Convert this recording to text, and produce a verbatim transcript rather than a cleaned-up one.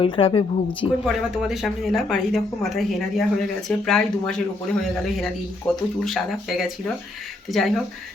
শরীর খারাপে ভুগছি। এখন পরে আবার তোমাদের সামনে এলাম। আর এই দেখো মাথায় হেনা দেওয়া হয়ে গেছে, প্রায় দু মাসের ওপরে হয়ে গেল হেনা দিয়ে, কত চুল সাদা হয়ে গেছিলো। তো যাই হোক।